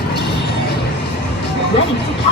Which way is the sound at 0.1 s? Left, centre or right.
Left.